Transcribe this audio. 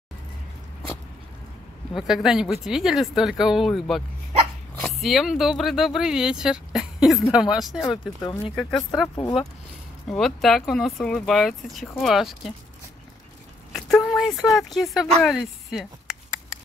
Вы когда-нибудь видели столько улыбок? Всем добрый-добрый вечер из домашнего питомника Кастропула. Вот так у нас улыбаются чихуашки. Кто мои сладкие собрались все?